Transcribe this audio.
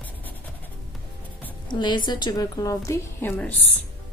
Lesser tubercle of the humerus.